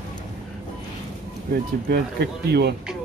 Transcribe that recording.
5,5, как пиво.